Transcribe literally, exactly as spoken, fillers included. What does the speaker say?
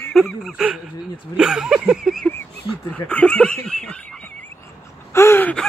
Я бегу, нет времени. Хитрый какой.